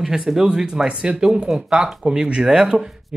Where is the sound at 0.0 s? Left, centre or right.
Centre.